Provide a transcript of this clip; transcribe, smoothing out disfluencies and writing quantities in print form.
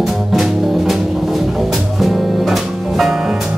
(no speech)